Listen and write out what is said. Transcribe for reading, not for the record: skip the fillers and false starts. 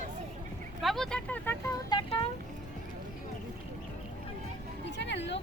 বাবু তাকাও তাকাও তাকাও, পিছনে লোক।